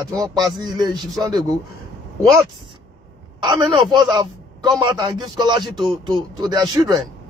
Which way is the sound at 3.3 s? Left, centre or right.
Centre.